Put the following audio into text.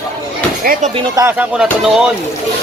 Ito, binutasan ko na to noon.